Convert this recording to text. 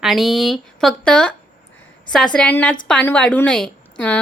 आणि फक्त सासऱ्यांनाच पान वाढू नये.